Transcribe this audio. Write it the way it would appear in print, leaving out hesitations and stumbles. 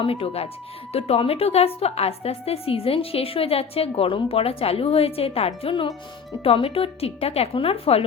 Tomato গাছ। তো tomato গাছ তো আস্তে আস্তে সিজন শেষ হয়ে যাচ্ছে, গরম পড়া চালু হয়েছে, তার জন্য টমেটো ঠিকঠাক এখন আর ফলন।